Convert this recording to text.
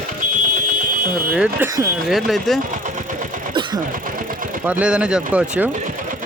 రేట్లు అయితే పర్లేదనే చెప్పుకోవచ్చు.